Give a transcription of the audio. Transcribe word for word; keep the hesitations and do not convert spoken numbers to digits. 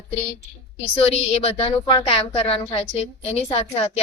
કિશોરી એ બધાનું પણ કામ કરવાનું હોય છે. એની સાથે અત્યારે.